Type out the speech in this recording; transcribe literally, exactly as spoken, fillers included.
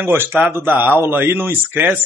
Gostado da aula aí, não esquece.